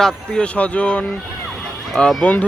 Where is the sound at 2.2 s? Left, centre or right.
Left.